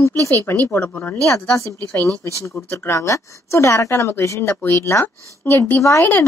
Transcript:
Simplify பண்ணி போட போறோம் இல்லையா? அதுதான் சிம்பிளிஃபைன்னு கொஸ்டின் கொடுத்துருக்காங்க. ஸோ டேரக்டா நம்ம கொஸ்டின்ல போயிடலாம். இங்க டிவைடட்.